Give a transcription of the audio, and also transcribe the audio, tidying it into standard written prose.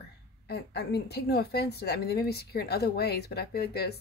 And I mean, take no offense to that. I mean, they may be secure in other ways, but I feel like there's